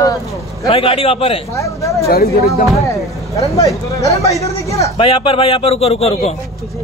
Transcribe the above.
भाई गाड़ी वहाँ पर है। गाड़ी उधर एकदम। करण भाई, करण भाई इधर देखिए ना। भाई यहाँ पर, भाई यहाँ पर, रुको रुको रुको।